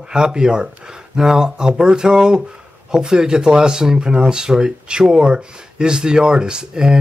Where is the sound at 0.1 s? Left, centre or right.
Centre.